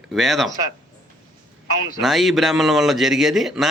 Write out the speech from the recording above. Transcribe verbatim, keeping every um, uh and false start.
వేదం. సార్, అవును సార్. నాయీ బ్రాహ్మణుల వల్ల జరిగేది.